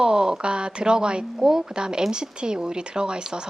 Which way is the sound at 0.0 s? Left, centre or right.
Right.